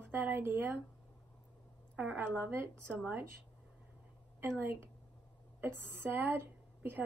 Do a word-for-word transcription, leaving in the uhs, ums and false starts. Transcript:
That idea, or I love it so much, and like, it's sad because